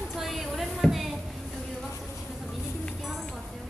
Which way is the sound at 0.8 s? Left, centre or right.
Centre.